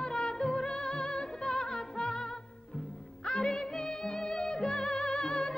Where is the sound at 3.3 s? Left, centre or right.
Left.